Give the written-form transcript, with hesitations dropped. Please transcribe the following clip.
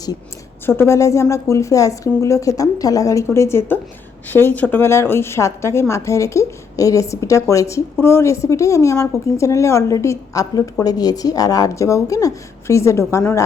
ছোটোবেলায় যে আমরা কুলফি আইসক্রিমগুলো খেতাম, ঠেলাগাড়ি করে যেত, সেই ছোটোবেলার ওই স্বাদটাকে মাথায় রেখে এই রেসিপিটা করেছি। পুরো রেসিপিটাই আমি আমার কুকিং চ্যানেলে অলরেডি আপলোড করে দিয়েছি। আর আর্যবাবুকে না ফ্রিজে ঢোকানোর।